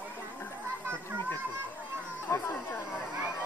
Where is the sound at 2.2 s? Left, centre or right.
Left.